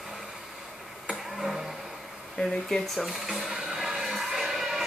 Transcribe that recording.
And it gets them.